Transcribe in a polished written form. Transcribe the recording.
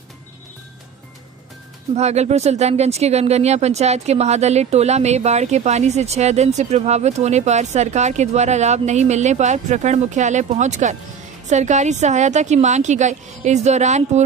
भागलपुर सुल्तानगंज के गनगनिया पंचायत के महादलित टोला में बाढ़ के पानी से 6 दिन से प्रभावित होने पर सरकार के द्वारा लाभ नहीं मिलने पर प्रखंड मुख्यालय पहुंचकर सरकारी सहायता की मांग की गई। इस दौरान पूर्व